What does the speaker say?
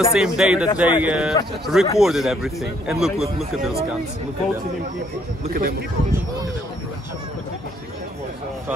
The same day that they recorded everything. And look, look, look at those guns. Look at them. Look at them approach. Look at them approach.